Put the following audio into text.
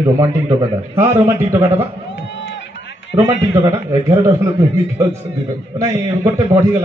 Romantic ଟୋକାଟା। ହଁ, romantic ଟୋକାଟା ବା, ରୋମାଣ୍ଟିକ ଟୋକାଟା। 11ଟା ଖଣ୍ଡେ ପ୍ରେମିକା ଅଛନ୍ତି। ନାଇଁ, ଗୋଟେ ବଢିଗଲା।